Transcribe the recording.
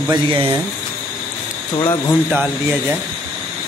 बज गए हैं, थोड़ा घूम टाल दिया जाए।